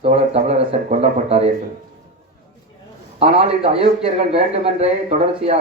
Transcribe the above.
தோழர் தமிழரசன் கொல்லப்பட்டார் என்று. ஆனால் இந்த அயோக்கியர்கள் வேண்டுமென்றே தொடர்ச்சியாக.